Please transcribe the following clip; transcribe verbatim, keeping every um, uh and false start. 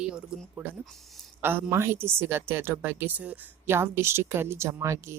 ಅವ್ರಿಗೂ ಕೂಡ ಮಾಹಿತಿ ಸಿಗತ್ತೆ ಅದ್ರ ಬಗ್ಗೆ. ಸೊ ಯಾವ ಡಿಸ್ಟ್ರಿಕ್ಟಲ್ಲಿ ಜಮಾ ಆಗಿದೆ.